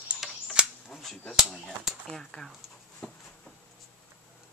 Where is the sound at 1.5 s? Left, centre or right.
Centre.